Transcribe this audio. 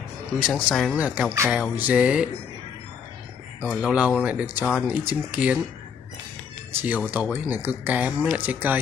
Cứ sáng sáng là cào cào dế, rồi lâu lâu lại được cho ăn ít trứng kiến. Chiều tối này cứ cám với lại trái cây.